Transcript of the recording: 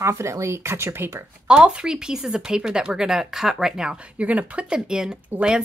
Confidently cut your paper. All three pieces of paper that we're going to cut right now, you're going to put them in landscape.